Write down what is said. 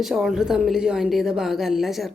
Shoulder തമ്മിൽ join ചെയ്ത ഭാഗമല്ല.